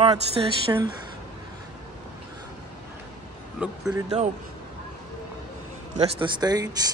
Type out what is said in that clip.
Art session. Look pretty dope. That's the stage.